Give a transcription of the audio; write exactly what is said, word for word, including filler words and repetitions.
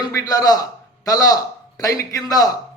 బిడ్డలారా, తల ట్రైన్ కింద.